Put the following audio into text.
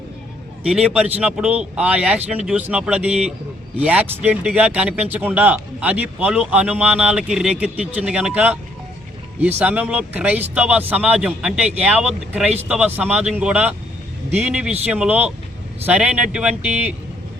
తెలియపరిచినప్పుడు, ఆ యాక్సిడెంట్ చూసినప్పుడు అది యాక్సిడెంట్గా కనిపించకుండా అది పలు అనుమానాలకి రేకెత్తించింది కనుక ఈ సమయంలో క్రైస్తవ సమాజం అంటే యావత్ క్రైస్తవ సమాజం కూడా దీని విషయంలో సరైనటువంటి